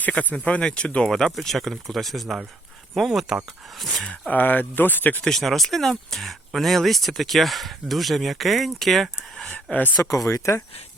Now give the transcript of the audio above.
Це, напевно, чудово, да? Чи як вона покладається, не знаю. По-моєму, так. Досить екзотична рослина. В неї листя таке дуже м'якеньке, соковите.